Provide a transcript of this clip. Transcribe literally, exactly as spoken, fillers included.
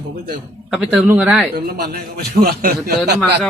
ผมไม่เติม ก็ไปเติมนู่นก็ได้ เติมน้ำมันให้เขาไปชัวร์ เติมน้ำมันก็